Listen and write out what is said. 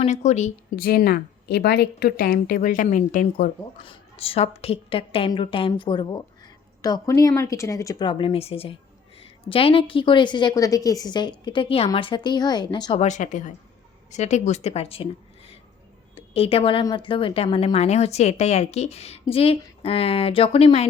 মনে করি যে না, এবার একটু টাইম টেবিলটা মেনটেন করব, সব ঠিকঠাক time to time করব, তখনই আমার কিছু না কিছু প্রবলেম এসে যায়। জানি না কী করে এসে যায়, কোথা থেকে এসে যায়। এটা কি আমার সাথেই হয় না সবার সাথে হয়, সেটা ঠিক বুঝতে পারছি না। এইটা বলার মতলব এটা মানে হচ্ছে এটাই আর কি, যে যখনই মাইন্ড।